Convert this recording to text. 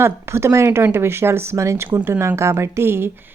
అద్భుతమైనటువంటి విషయాలు స్మరించుకుంటున్నాం కాబట్టి.